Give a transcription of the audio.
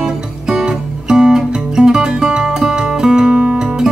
(no speech)